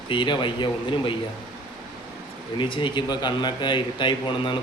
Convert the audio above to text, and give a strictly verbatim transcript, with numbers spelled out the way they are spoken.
തീരെ വയ്യ, ഒന്നിനും വയ്യ. എണീച്ച് നിൽക്കുമ്പോൾ കണ്ണൊക്കെ ഇരുട്ടായി പോകണമെന്നാണ്.